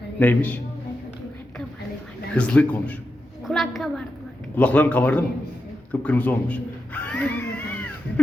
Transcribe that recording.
Neymiş? Kulak kabartmak. Hızlı konuş. Kulak kabartmak. Kulakların kabardı mı? Kıpkırmızı olmuş.